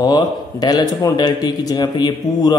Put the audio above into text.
और del H upon del T की जगह पे ये पूरा।